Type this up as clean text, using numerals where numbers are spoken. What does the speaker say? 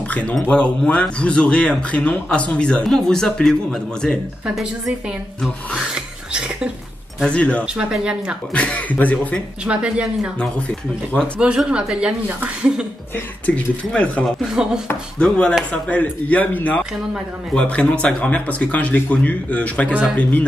Prénom. Voilà, au moins, vous aurez un prénom à son visage. Comment vous appelez-vous, mademoiselle? Je m'appelle Joséphine. Non. Je rigole. Vas-y là. Je m'appelle Yamina. Vas-y, refais. Je m'appelle Yamina. Non, refais. Plus droite. Bonjour, je m'appelle Yamina. Tu sais que je vais tout mettre là. Non. Donc voilà, elle s'appelle Yamina. Prénom de ma grand-mère. Ouais, prénom de sa grand-mère parce que quand je l'ai connue, je croyais qu'elle s'appelait Mina.